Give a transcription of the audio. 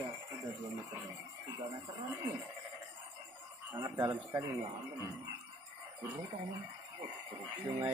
Ada 2 meter. 3 meteran ini. Sangat dalam sekali ini. Sungai.